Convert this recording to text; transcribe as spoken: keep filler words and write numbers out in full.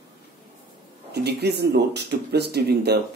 The decrease in load took place during the